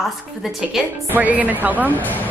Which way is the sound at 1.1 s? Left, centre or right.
Right.